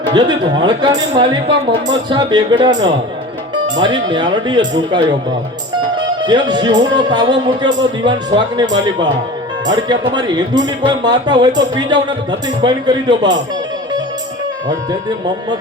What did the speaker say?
જેથી ધોળકાની માલિપા મોહમ્મદ શાહ બેગડાનો મારી મેલડીએ ઝુકાયો બાપ. કેમ સિંહનો તાવો મૂક્યો તો દીવાન શોખની માલિપા. અડકે તમારી હિન્દુની કોઈ માતા હોય તો પી જાવ ને ધતિંગ બંધ કરી દો બાપ. અને તેથી મોહમ્મદ.